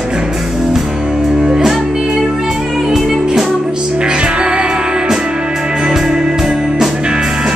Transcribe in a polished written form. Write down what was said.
But I need rain and conversation.